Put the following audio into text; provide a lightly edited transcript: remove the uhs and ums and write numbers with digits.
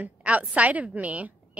outside of me.